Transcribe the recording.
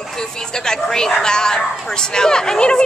Goofy. He's got that great lab personality. Yeah, and you know,